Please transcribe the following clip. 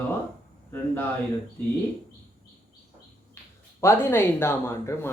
2015ஆம் ஆண்டு.